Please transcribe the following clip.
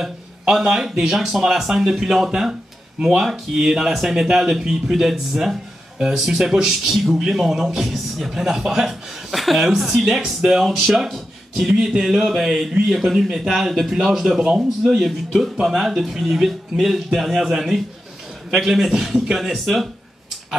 Honnêtes, des gens qui sont dans la scène depuis longtemps. Moi, qui est dans la scène métal depuis plus de 10 ans. Si vous savez pas je suis qui, googlez mon nom, Chris, il y a plein d'affaires. Aussi Lex de Honte Choc, qui lui était là, ben lui il a connu le métal depuis l'âge de bronze, là, il a vu tout pas mal depuis les 8000 dernières années. Fait que le métal, il connaît ça.